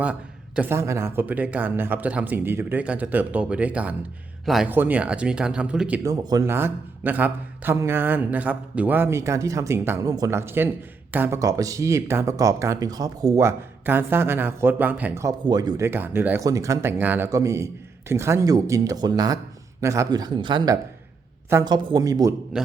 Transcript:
ว่าจะสร้างอนาคตไปด้วยกันนะครับ จะทำสิ่งดีไปด้วยกันจะเติบโตไปด้วยกัน หลายคนเนี่ยอาจจะมีการทำธุรกิจร่วมกับคนรักนะครับทำงานนะครับ หรือว่ามีการที่ทำสิ่งต่างร่วมกับคนรัก เช่น การประกอบอาชีพ การประกอบการเป็นครอบครัว การสร้างอนาคตวางแผนครอบครัวอยู่ด้วยกัน หรือหลายคนถึงขั้นแต่งงานแล้วก็มีถึงขั้นอยู่กินกับคนรักนะครับ อยู่ถึงขั้นแบบ สร้างครอบครัวมีบุตรนะ